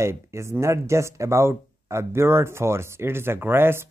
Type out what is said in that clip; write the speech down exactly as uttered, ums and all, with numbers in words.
Is not just about a brute force, it is a grasp.